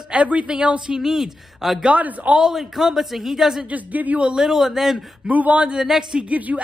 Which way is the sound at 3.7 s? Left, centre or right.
Right.